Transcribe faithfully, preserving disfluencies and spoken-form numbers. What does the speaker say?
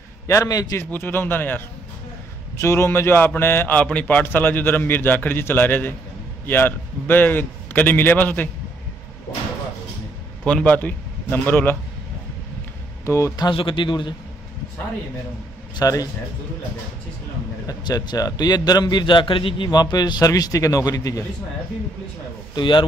यार मैं एक चीज़ पूछूं था ना यार, चूरू में जो आपने अपनी पाठशाला जो धर्मवीर जाखड़ जी चला रहे थे यार, बे कभी मिले बस होते फोन बात हुई, नंबर होला तो था सो कितनी दूर से? सारे ही मेरे सारे ही। शहर चूरू लगे पच्चीस किलोमीटर। अच्छा अच्छा, तो ये धर्मवीर जाखड़ जी की वहाँ पे सर्विस थी क्या, नौकरी थी क्या? पुलिस में है, अभी भी पुलिस में है वो। तो यार।